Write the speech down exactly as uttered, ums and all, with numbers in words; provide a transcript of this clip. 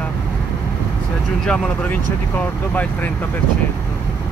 Se aggiungiamo la provincia di Cordoba il trenta per cento.